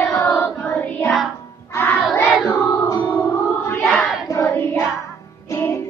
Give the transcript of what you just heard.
Gloria, Alleluia, Gloria. In.